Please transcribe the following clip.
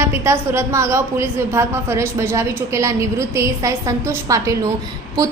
પિતા સુરતમાં અગાઉ પોલીસ વિભાગમાં ફરજ બજાવી ચૂકેલા નિવૃત્ત એએસઆઈ સંતોષ પાટીલનો.